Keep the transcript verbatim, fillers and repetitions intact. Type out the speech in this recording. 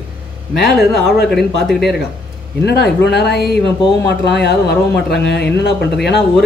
மேலே இருந்து ஆழ்வார்க்கடியான் பார்த்துக்கிட்டே இருக்கான். என்னடா இவ்வளோ நேரம் ஆகி இவன் போக மாட்றான், யாரும் வரவும் மாட்றாங்க, என்னடா பண்ணுறது? ஏன்னா ஒரு